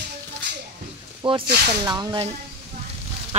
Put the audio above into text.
Four is a longan.